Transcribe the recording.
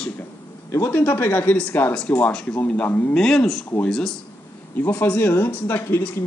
Eu vou tentar pegar aqueles caras que eu acho que vão me dar menos coisas e vou fazer antes daqueles que